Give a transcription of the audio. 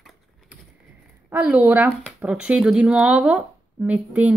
Allora, procedo di nuovo mettendo.